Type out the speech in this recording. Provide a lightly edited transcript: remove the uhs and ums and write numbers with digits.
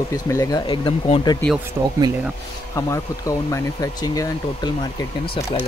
Rupees मिलेगा, एकदम quantity of stock मिलेगा। हमारा खुद का ओन मैन्युफैक्चरिंग है and total market के अंदर सप्लाई।